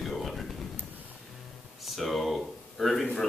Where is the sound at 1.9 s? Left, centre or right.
Centre.